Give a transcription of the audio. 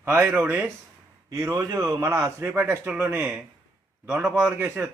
Hi rowdies, ఈరోజు మన శ్రీపేట టెక్స్టైల్లోని దొండపాదులకేసే.